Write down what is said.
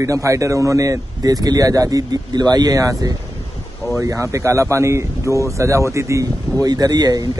Freedom fighter है, उन्होंने देश के लिए आज़ादी दिलवाई है यहाँ से। और यहाँ पे काला पानी जो सज़ा होती थी वो इधर ही है। इनका।